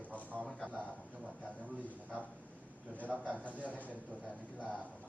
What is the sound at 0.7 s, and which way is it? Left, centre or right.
A man's voice, right.